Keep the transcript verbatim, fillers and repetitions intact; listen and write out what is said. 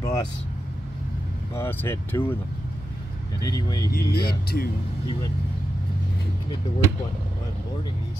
Boss, boss had two of them. And anyway, he, You need uh, to. He went, he came into work one, one morning and he